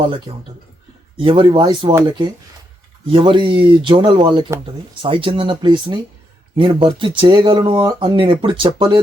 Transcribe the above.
వాళ్ళకే ఉంటుంది, ఎవరి వాయిస్ వాళ్ళకే, ఎవరి జోనల్ వాళ్ళకే ఉంటుంది. సాయి చందన్న ప్లేస్ని నేను భర్తీ చేయగలను అని నేను ఎప్పుడు చెప్పలేదు.